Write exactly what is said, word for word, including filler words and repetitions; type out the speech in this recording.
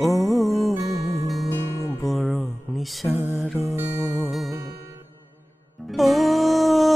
O borok ni saro. O.